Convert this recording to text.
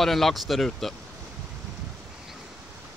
Har en lax där ute.